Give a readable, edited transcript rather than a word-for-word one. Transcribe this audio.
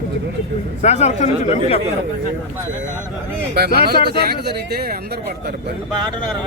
Sir sir, ఒకసారి నుంచి MP. అబ్బాయి, మన వాళ్ళు కొద్దిగా వెనక్కి జరిగితే అందరు పడతారు అబ్బాయి.